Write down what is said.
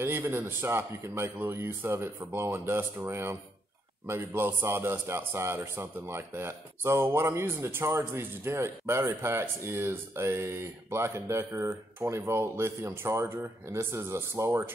And even in the shop, you can make a little use of it for blowing dust around, maybe blow sawdust outside or something like that. So what I'm using to charge these generic battery packs is a Black & Decker 20 volt lithium charger, and this is a slower